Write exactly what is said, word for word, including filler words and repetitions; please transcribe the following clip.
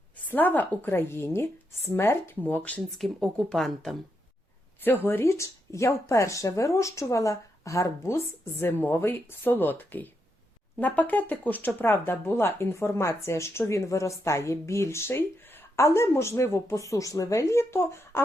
Слава Україні! Смерть мокшинським окупантам! Цьогоріч я вперше вирощувала гарбуз зимовий солодкий. На пакетику, щоправда, була інформація, що він виростає більший, але, можливо, посушливе літо, а